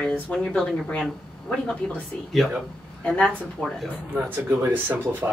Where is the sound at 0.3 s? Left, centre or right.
Centre.